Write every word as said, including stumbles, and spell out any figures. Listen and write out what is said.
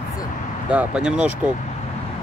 Да, понемножку.